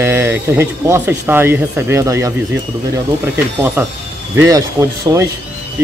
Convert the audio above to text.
Que a gente possa estar aí recebendo aí a visita do vereador para que ele possa ver as condições.